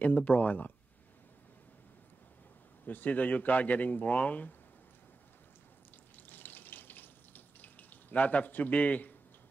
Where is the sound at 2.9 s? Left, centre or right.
Left.